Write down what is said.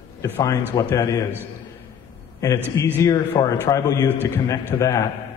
Defines what that is. And it's easier for our tribal youth to connect to that.